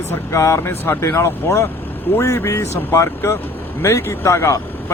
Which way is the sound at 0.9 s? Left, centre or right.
Left.